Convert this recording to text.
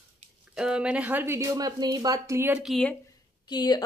मैंने हर वीडियो में अपनी ये बात क्लियर की है कि।